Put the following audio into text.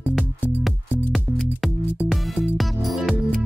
(no speech)